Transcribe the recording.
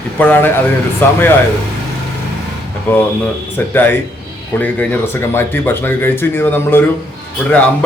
ഇപ്പോഴാണ് അതിനൊരു സമയമായത്. അപ്പോൾ ഒന്ന് സെറ്റായി, കുളിയൊക്കെ കഴിഞ്ഞ് ഡ്രസ്സൊക്കെ മാറ്റി ഭക്ഷണമൊക്കെ കഴിച്ച് ഇനി നമ്മളൊരു ഇവിടെ ഒരു.